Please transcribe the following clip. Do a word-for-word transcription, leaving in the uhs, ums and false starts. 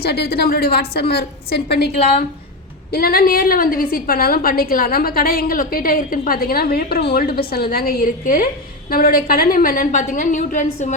எடுத்து நம்மளுடைய WhatsApp send பண்ணிக்கலாம். இல்லைன்னா நேரில் வந்து விசிட் பண்ணாலும் பண்ணிக்கலாம். நம்ம கடை எங்கே லொக்கேட் ஆகிருக்குன்னு பார்த்தீங்கன்னா, விழுப்புரம் ஓல்டு பஸ் ஸ்டாண்டில் தாங்க இருக்குது. நம்மளுடைய கடை நேம் என்னன்னு பார்த்தீங்கன்னா, நியூ ட்ரெண்ட்ஸ்.